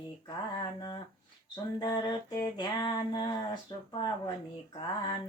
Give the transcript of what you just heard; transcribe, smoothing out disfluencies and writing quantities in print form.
कान, सुंदर ते ध्यान सुपावनी कान.